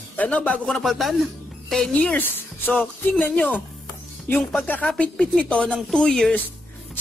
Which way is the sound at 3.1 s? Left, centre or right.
Centre.